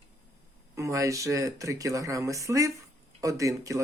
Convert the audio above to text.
Майже 3 кг слив, 1 кг.